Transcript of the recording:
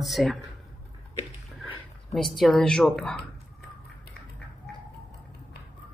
Сместилась жопа.